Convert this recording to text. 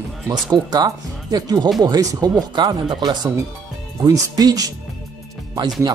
Muscle Car. E aqui o Robo Race Robocar, né, da coleção Green Speed, mais minha.